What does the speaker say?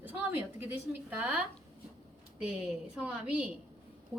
성함이 어떻게 되십니까? 네, 성함이.